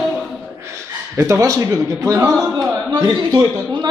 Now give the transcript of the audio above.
Это ваш ребенок? Это твоя мама? Да. Или кто это?